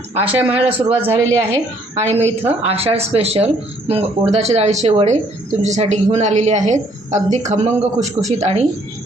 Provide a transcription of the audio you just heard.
आषाढ महिन्याला सुरुवात झालेली आहे आणि मी इथं आषाढ स्पेशल उडदाच्या डाळीचे वडे तुमच्यासाठी घेऊन आलेले आहेत. अगदी खमंग, खुशखुशीत आणि.